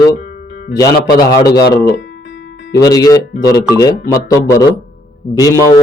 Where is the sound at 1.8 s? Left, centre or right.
Left.